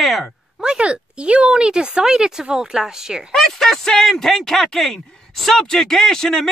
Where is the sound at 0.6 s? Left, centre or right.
Right.